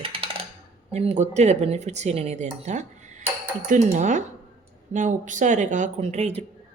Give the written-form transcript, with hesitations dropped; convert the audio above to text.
ನಿಮ್ಗೆ ಗೊತ್ತಿದೆ ಬೆನಿಫಿಟ್ಸ್ ಏನೇನಿದೆ ಅಂತ. ಇದನ್ನು ನಾವು ಉಪ್ಸಾರಿಗೆ ಹಾಕ್ಕೊಂಡ್ರೆ ಇದು.